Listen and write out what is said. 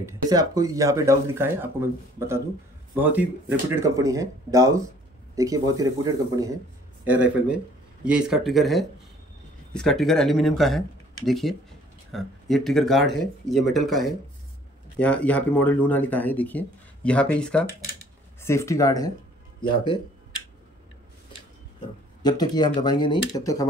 जैसे आपको यहाँ पे डाउज लिखा है, आपको मैं बता दूँ बहुत ही रेप्यूटेड कंपनी है डाउज। देखिए बहुत ही रेप्यूटेड कंपनी है एयर राइफल में। ये इसका ट्रिगर है, इसका ट्रिगर एल्यूमिनियम का है, देखिए। हाँ, ये ट्रिगर गार्ड है, ये मेटल का है। यहाँ पे मॉडल लूना लिखा है, देखिए। यहाँ पे इसका सेफ्टी गार्ड है, यहाँ पे। हाँ, जब तक ये हम दबाएंगे नहीं तब तक हम।